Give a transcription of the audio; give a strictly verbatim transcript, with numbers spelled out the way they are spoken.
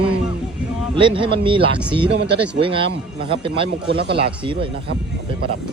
เล่นให้มันมีหลากสีเนาะมันจะได้สวยงามนะครับ เป็นไม้มงคลแล้วก็หลากสีด้วยนะครับเอาไปประดับ